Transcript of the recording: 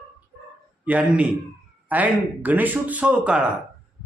यांनी ऐन गणेशोत्सव काळात.